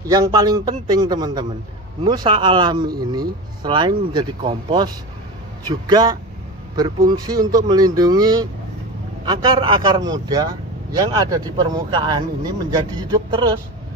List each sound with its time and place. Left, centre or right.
0.1 s a man's voice: centre